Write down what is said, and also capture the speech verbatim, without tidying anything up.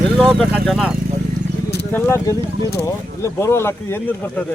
ಎಲ್ಲೋ ಹೋಗ್ಬೇಕಾ ಜನ? ಇಷ್ಟೆಲ್ಲ ಗಲೀಜು ನೀರು ಇಲ್ಲಿ ಬೋರ್ವೆಲ್ ಹಾಕಿ ಏನು ನೀರು ಬರ್ತದೆ?